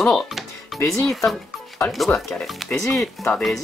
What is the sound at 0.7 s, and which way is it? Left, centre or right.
Speech, left.